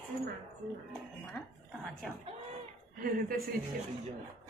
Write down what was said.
芝麻，芝麻。啊？干嘛叫？在睡觉。睡觉。